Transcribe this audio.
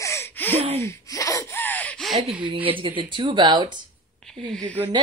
Done. I think we can get to get the tube out. I think you go next.